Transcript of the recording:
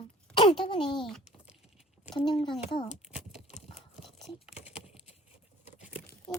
저번에 전 영상에서 어딨지?